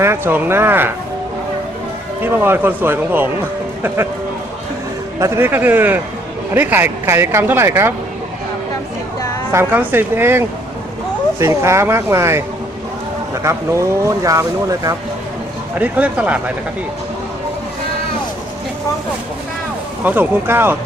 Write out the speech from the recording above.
ชมหน้า พี่ประพรคนสวยของผม และทีนี้ก็คือ อันนี้ขายกำเท่าไหร่ครับ 3 กำ 10จ้า 3 กำ 10เอง สินค้ามากมายนะครับโน้นยาวไปโน้นเลยครับ อันนี้เขาเรียกตลาดอะไรนะครับพี่ คลองถมคุ้มเก้า ของถมคุ้มเก้า